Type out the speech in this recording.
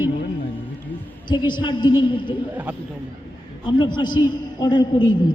থেকে 60 দিনের মধ্যে আমরা ফাঁসি অর্ডার করিয়ে দিই।